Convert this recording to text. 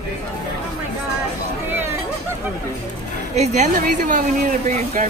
Oh my gosh, Dan. Is Dan the reason why we needed to bring a garbage?